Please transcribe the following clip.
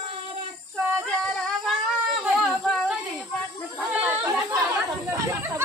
कजरवा हो भौजी।